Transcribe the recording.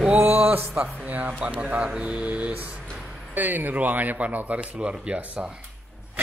Oh, stafnya Pak Notaris. Ini ruangannya Pak Notaris luar biasa.